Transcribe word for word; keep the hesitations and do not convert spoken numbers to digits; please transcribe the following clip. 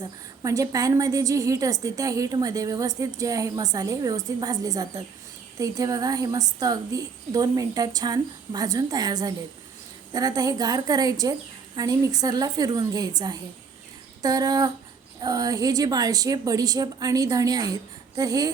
म्हणजे पॅनमध्ये जी हीट असते त्या हीटमध्ये व्यवस्थित जे आहे मसाले व्यवस्थित भाजले जातात. तर इथे बघा, हे मस्त अगदी दोन मिनटात छान भाजून तयार झालेत. तर आता हे गार करायचे आणि मिक्सरला फिरवून घ्यायचं आहे. तर हे जे बाळशेप, बडीशेप आणि धणे आहेत तर हे.